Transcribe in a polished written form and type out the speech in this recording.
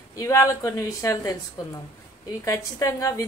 ఇవాళ కొన్ని విషయాలు తెలుసుకుందాం. ఇవి ఖచ్చితంగా.